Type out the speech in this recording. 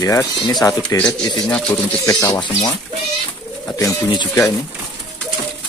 Lihat, ini satu deret isinya burung ciblek sawah semua. Ada yang bunyi juga ini.